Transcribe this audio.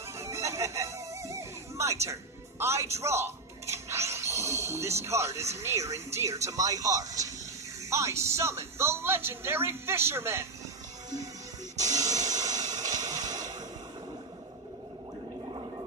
My turn. I draw. This card is near and dear to my heart. I summon the legendary fisherman.